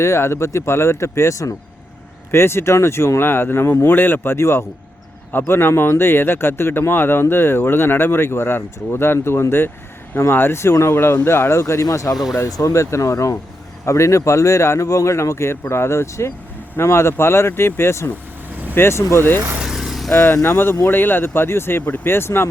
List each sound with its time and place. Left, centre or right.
0.0 s speech: left
2.3 s speech: left
11.6 s speech: left
19.5 s vehicle: centre
20.3 s speech: left